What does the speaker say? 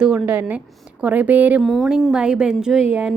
കൊണ്ട് തന്നെ കുറേ പേര് morning vibe enjoy ചെയ്യാൻ.